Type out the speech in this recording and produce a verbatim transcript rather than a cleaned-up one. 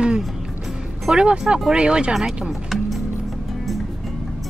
うん。これはさ、これ用じゃないと思う。